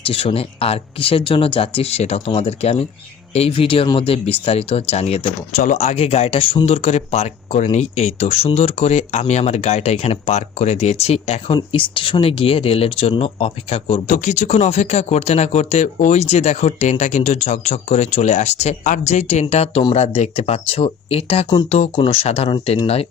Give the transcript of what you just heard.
স্টেশনে। আর কিসের জন্য যাচ্ছি সেটাও তোমাদেরকে আমি এই ভিডিওর মধ্যে বিস্তারিত জানিয়ে দেব। চলো আগে গাড়িটা সুন্দর করে পার্ক করে নিই। এই তো সুন্দর করে আমি আমার গাড়িটা এখানে পার্ক করে দিয়েছি। এখন স্টেশনে গিয়ে রেলের জন্য অপেক্ষা করব। তো কিছুক্ষণ অপেক্ষা করতে না করতে ওই যে দেখো ট্রেনটা কিন্তু ঝকঝক করে চলে আসছে। আর যেই ট্রেনটা তোমরা দেখতে পাচ্ছ এটা কিন্তু কোনো সাধারণ ট্রেন নয়।